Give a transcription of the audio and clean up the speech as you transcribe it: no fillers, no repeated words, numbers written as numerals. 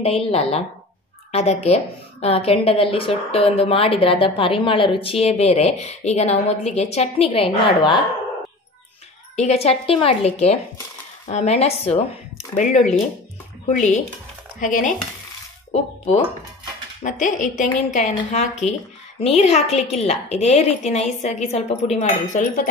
ಇಲ್ಲಲ್ಲ, ಅದಕ್ಕೆ ಕೆಂಡದಲ್ಲಿ ಸುಟ್ಟು ಒಂದು ಮಾಡಿದರೆ ಅದರ ಪರಿಮಳ ರುಚಿಯೇ ಬೇರೆ. ಈಗ ನಾವು ಮೊದಲಿಗೆ ಚಟ್ನಿ ಗ್ರೈಂಡ್ ಮಾಡುವ. ಈಗ ಚಟ್ನಿ ಮಾಡಲಿಕ್ಕೆ ಮೆಣಸು, ಬೆಳ್ಳುಳ್ಳಿ, ಹುಳಿ, ಹಾಗೆಯೇ ಉಪ್ಪು ಮತ್ತು ಈ ತೆಂಗಿನಕಾಯನ್ನು ಹಾಕಿ, ನೀರು ಹಾಕಲಿಕ್ಕಿಲ್ಲ, ಇದೇ ರೀತಿ ನೈಸಾಗಿ ಸ್ವಲ್ಪ ಪುಡಿ ಮಾಡಬೇಕು. ಸ್ವಲ್ಪ.